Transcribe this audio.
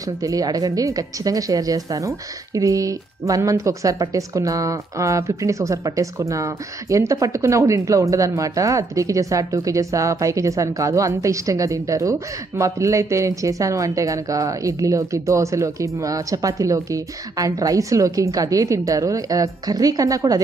అడగండి, నేను ఖచ్చితంగా షేర్ చేస్తాను. ఇది 1 మంత్కి ఒకసారి పట్టేసుకున్న, 15 డేస్కి ఒకసారి పట్టేసుకున్నా, ఎంత పట్టుకున్నా కూడా ఇంట్లో ఉండదన్నమాట. 3 kgs, 2 kgs, 5 kgs అని కాదు, అంత ఇష్టంగా తింటారు. మా పిల్లలైతే నేను చేశాను అంటే కనుక ఇడ్లీలోకి, దోశలోకి, చపాతీలోకి అండ్ రైస్లోకి ఇంకా అదే తింటారు. కర్రీ కన్నా కూడా అదే.